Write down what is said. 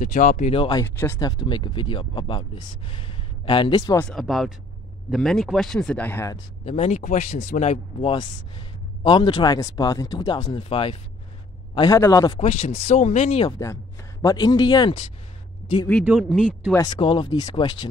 The job, you know, I just have to make a video about this. And this was about the many questions that I had, the many questions when I was on the Dragon's Path in 2005. I had a lot of questions, so many of them. But in the end, we don't need to ask all of these questions.